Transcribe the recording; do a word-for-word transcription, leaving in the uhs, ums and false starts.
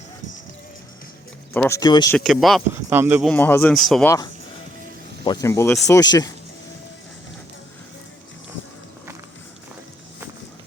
Трошки вище кебаб, там, де був магазин "Сова". Потім були суші.